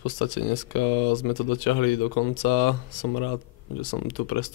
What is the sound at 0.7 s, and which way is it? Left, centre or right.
Speech, left.